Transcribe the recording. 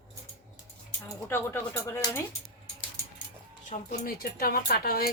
গোটা গোটা গোটা করে আমি সম্পূর্ণ ইঁচড়টা আমার কাটা হয়ে।